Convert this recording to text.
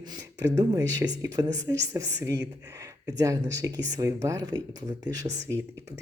Придумаєш щось і понесешся в світ, одягнеш якісь свої барви і полетиш у світ. І